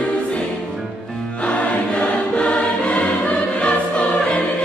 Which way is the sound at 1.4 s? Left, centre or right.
Left.